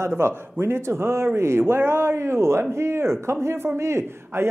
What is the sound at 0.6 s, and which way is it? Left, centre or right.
Speech, right.